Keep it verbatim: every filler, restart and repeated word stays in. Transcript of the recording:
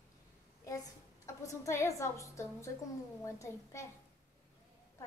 Essa, a posição tá exausta, não sei como entra em pé.